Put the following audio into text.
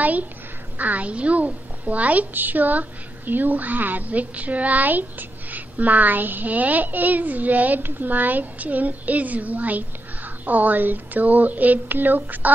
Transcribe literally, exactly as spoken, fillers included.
Are you quite sure you have it right? My hair is red, my chin is white. Although it looks